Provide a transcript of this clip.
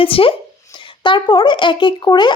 তারপর এক এক করে।